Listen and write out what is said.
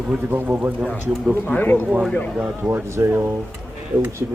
지방법원 양치음 돕기 모금합니다. 도와주세요. 애국시민.